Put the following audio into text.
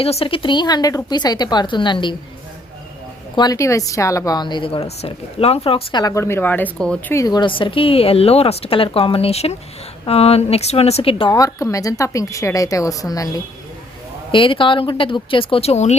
ఇది వచ్చరికి 300 రూపీస్ అయితే పడుతుందండి. క్వాలిటీ వైజ్ చాలా బాగుంది. ఇది కూడా వచ్చేసరికి లాంగ్ ఫ్రాక్స్కి అలా కూడా మీరు వాడేసుకోవచ్చు. ఇది కూడా వచ్చేసరికి yellow rust colour combination. Next one వచ్చేసరికి dark magenta pink shade అయితే వస్తుందండి. ఏది కావాలనుకుంటే అది బుక్ చేసుకోవచ్చు. ఓన్లీ.